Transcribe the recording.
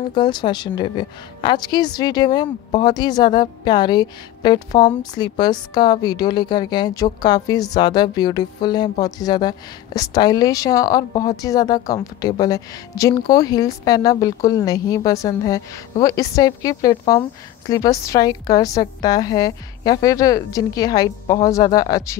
Girls fashion review. आज की इस वीडियो में हम बहुत ही ज़्यादा प्यारे प्लेटफॉर्म स्लीपर्स का वीडियो लेकर के आए हैं जो काफ़ी ज़्यादा ब्यूटीफुल हैं, बहुत ही ज़्यादा स्टाइलिश हैं और बहुत ही ज़्यादा कंफर्टेबल हैं। जिनको हील्स पहनना बिल्कुल नहीं पसंद है वो इस टाइप के platform slippers try कर सकता है, या फिर जिनकी हाइट बहुत ज़्यादा अच्छी।